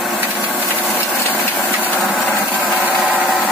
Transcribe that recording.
(no speech)